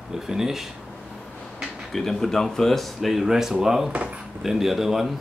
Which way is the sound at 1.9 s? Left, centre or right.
Centre.